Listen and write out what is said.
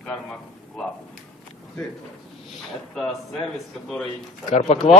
Karma Club. Это сервис, который Карпа.